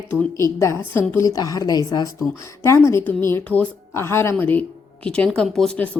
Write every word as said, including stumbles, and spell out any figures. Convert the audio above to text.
एकदा संतुलित आहार द्यायचा असतो. त्यामध्ये तुम्ही ठोस आहारामध्ये किचन कंपोस्ट असो.